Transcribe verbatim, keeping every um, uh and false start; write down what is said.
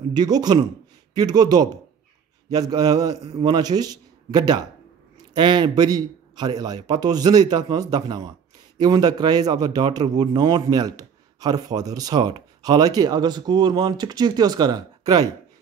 Dig گوٚو کھنُن، پِٹ گوٚو دۄب، یَتھ وَنان چھِ أسۍ گڈا۔ And bury her alive، پَتہٕ اوس زِندَے تَتھ منٛز دفناوان۔ Even the cries of the daughter would not melt her father's heart۔ حالانکہِ اگر سُہ کوٗر مان چِک چیٖک تہِ ٲس کران، کرٛاے۔